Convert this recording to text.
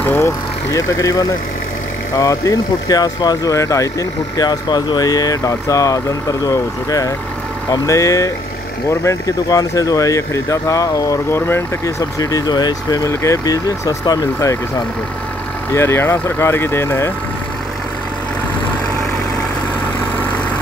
तो ये तकरीबन 3 फुट के आसपास जो है, 2.5-3 फुट के आसपास जो है ये ढांचा जंतर जो है हो चुका है। हमने ये गवर्नमेंट की दुकान से जो है ये ख़रीदा था और गवर्नमेंट की सब्सिडी जो है इस पर मिल के बीज सस्ता मिलता है किसान को। ये हरियाणा सरकार की देन है।